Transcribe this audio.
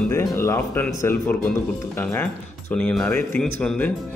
வந்து loft and self work வந்து கொடுத்துருக்காங்க. ஸோ நீங்கள் நிறைய திங்ஸ் வந்து